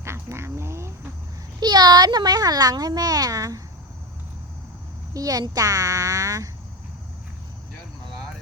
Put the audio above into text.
อาบน้ำแล้ว พี่เอิญทำไมหันหลังให้แม่อะ พี่เอิญจ๋า เยินมาลา.